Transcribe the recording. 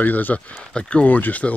There's a gorgeous little